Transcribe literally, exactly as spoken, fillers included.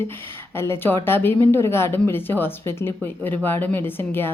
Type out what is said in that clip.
അല്ല, ചോട്ടാ ഭീമിന്റെ ഒരു കാർഡും പിടിച്ച് ഹോസ്പിറ്റലിൽ പോയി. ഒരുപാട് മെഡിസിൻ, ഗ്യാസ്.